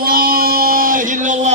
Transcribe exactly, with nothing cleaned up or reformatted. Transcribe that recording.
Illallah.